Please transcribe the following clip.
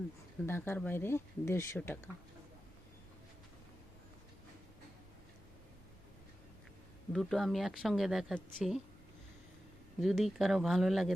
ঢাকার বাইরে 150 টাকা। দুটো আমি একসঙ্গে দেখাচ্ছি, যদি কারো ভালো লাগে।